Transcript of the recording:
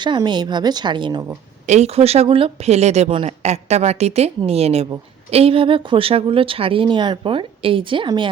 আমি এইভাবে ছাড়িয়ে নেব। এই খোসাগুলো ফেলে দেব না, একটা বাটিতে নিয়ে নেব। এইভাবে খোসাগুলো ছাড়িয়ে নেওয়ার পর এই যে আমি